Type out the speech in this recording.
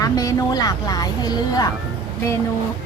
เมนูหลากหลายให้เลือก เมนู